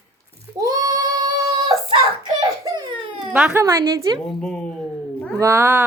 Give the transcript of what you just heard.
Oo, sakız. Bakın anneciğim. Bonbon. Vay.